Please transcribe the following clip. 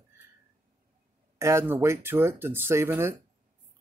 Adding the weight to it and saving it.